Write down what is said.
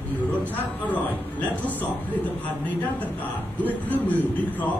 มีรสชาติอร่อย และทดสอบผลิตภัณฑ์ในด้านต่างๆ ด้วยเครื่องมือวิเคราะห์